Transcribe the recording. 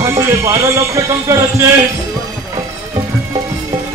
12 ଲକ୍ଷ ଟଙ୍କାର ଚେକ୍।